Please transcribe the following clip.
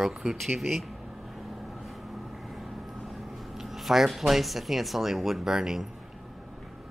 Roku TV. Fireplace, I think it's only wood burning.